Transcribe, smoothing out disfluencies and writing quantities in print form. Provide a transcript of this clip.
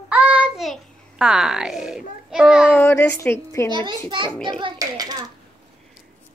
8. Ej, 8 slikpinde med tyggegummi i. På hænder.